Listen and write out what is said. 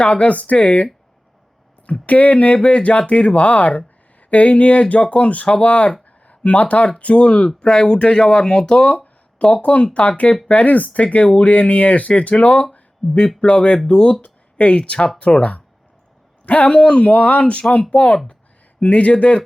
আগস্টে কে নেবে জাতির ভার, এই নিয়ে যখন সবার মাথার চুল প্রায় উঠে যাওয়ার মতো, তখন তাকে প্যারিস থেকে উড়িয়ে নিয়ে এসেছিল বিপ্লবের দূত এই ছাত্ররা। এমন মহান সম্পদ নিজেদের।